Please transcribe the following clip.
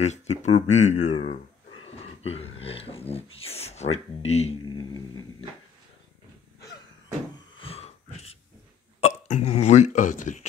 The premiere will be frightening. Only other.